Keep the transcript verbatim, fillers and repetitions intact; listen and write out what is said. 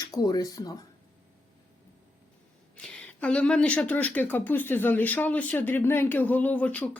Корисно. Але в мене ще трошки капусти залишалося, дрібненьких головочок.